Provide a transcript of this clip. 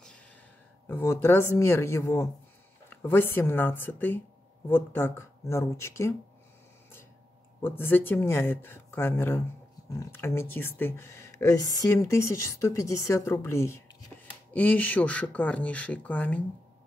Вот, размер его 18. Вот так на ручке. Вот затемняет камера аметисты. 7150 рублей. И еще шикарнейший камень.